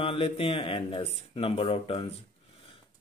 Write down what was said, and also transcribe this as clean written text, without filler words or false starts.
मान लेते हैं NS, number of turns.